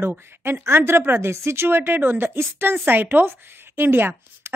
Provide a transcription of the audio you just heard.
And Andhra Pradesh, situated on the eastern side of India.